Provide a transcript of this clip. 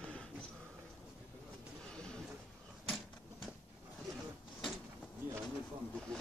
Не, они сам.